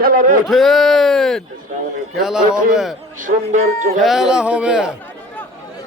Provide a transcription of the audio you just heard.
কঠিন খেলা হবে, সুন্দর খেলা হবে।